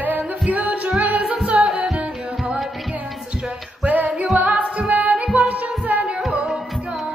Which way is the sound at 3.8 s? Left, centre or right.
Right.